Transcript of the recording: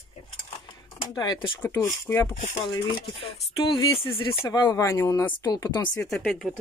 Ну да, это шкатулочку я покупала, видите. Стол весь изрисовал Ваня у нас. Стол потом Света опять будет.